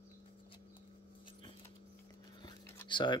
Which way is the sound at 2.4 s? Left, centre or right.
Centre.